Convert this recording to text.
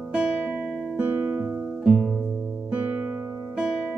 (no speech)